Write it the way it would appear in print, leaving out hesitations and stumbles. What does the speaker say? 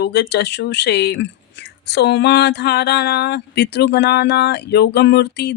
योगचक्षुषे. सोमाधाराणा पितृगणाना योगमूर्ती.